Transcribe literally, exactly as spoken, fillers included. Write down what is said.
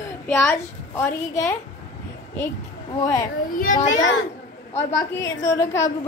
प्याज और ये क्या है, एक वो है गाजर, और बाकी दोनों का।